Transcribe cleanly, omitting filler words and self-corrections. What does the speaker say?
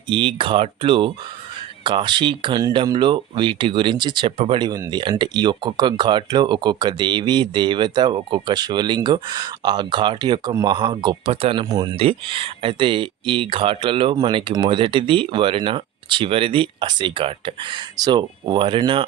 ఈ ఘాట్లు కాశీఖండంలో వీటి గురించి చెప్పబడి ఉంది. అంటే ఈ ఒక్కొక్క ఘాట్లో ఒక్కొక్క దేవి దేవత, ఒక్కొక్క శివలింగం, ఆ ఘాట్ యొక్క మహా గొప్పతనం ఉంది. అయితే ఈ ఘాట్లలో మనకి మొదటిది వరుణ, చివరిది అసి ఘాట్. సో వరుణ.